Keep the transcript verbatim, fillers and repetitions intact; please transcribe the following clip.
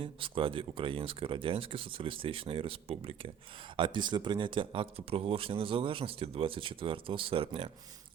В складі Української Радянської Соціалістичної Республіки. А після прийняття акту проголошення незалежності двадцять четвертого серпня.